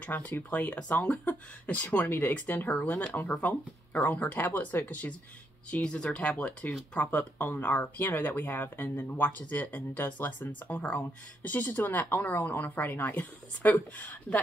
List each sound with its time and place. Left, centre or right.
0.0 s speech: left